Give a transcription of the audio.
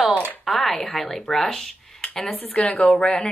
Eye highlight brush, and this is gonna go right